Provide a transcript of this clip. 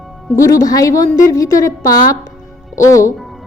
গুরু ভাই বোনদের ভিতরে পাপ ও